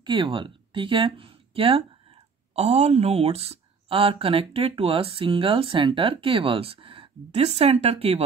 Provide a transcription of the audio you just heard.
Cable. ठीक है, क्या? All nodes are connected to a single center cables. This center cable.